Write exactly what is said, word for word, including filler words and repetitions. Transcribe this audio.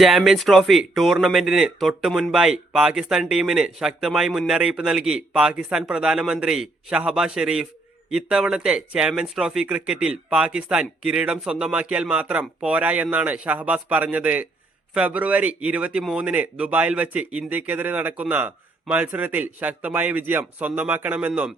Champions trophy ടൂർണമെന്റിന് തൊട്ടു മുൻപായി പാകിസ്ഥാൻ ടീമിന് ശക്തമായ മുന്നറിയിപ്പ് നൽകി പാകിസ്ഥാൻ പ്രധാനമന്ത്രി ഷഹബാസ് ഷെരീഫ്. ഇത്തവണത്തെ ചാമ്പ്യൻസ് ട്രോഫി ക്രിക്കറ്റിൽ പാകിസ്ഥാൻ കിരീടം സ്വന്തമാക്കിയാൽ മാത്രം പോരാ എന്നാണ് ഷഹബാസ് പറഞ്ഞത്. ഫെബ്രുവരി ഇരുപത്തിമൂന്നിന് ദുബായിൽ വച്ച് ഇന്ത്യക്കെതിരെ നടക്കുന്ന മത്സരത്തിൽ ശക്തമായ വിജയം സ്വന്തമാക്കണമെന്നും.